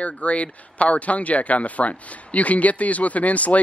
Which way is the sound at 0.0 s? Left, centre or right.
Left.